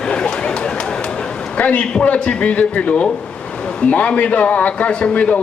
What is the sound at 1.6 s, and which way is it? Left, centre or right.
Speech, left.